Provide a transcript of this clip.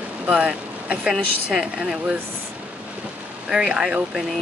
But I finished it and it was very eye-opening.